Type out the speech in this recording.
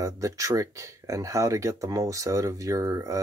The trick and how to get the most out of your